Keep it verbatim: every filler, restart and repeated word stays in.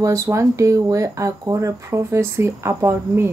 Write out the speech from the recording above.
Was one day where I got a prophecy about me.